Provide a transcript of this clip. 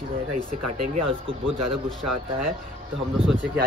रहेगा, इससे काटेंगे। और उसको बहुत ज़्यादा गुस्सा आता है, तो हम लोग सोचे कि।